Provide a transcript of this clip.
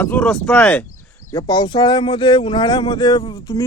जो रस्ता आहे, या पावसाळ्यामध्ये, उन्हाळ्यामध्ये तुम्ही.